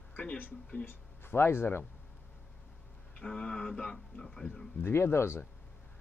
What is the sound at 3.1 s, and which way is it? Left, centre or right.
Speech, centre.